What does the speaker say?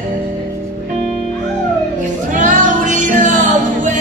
You've thrown it all away.